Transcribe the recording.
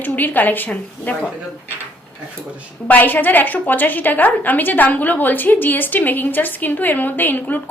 চুড়ির collection দেখো, 22,185। 22,185 টাকা। আমি যে দামগুলো বলছি, GST making charge কিন্তু এর মধ্যে ইনক্লুড।